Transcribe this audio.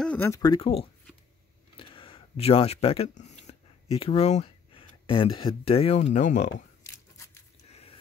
That's pretty cool. Josh Beckett, Ikaro, and Hideo Nomo.